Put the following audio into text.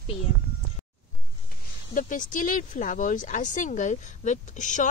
p.m. The pistillate flowers are single with short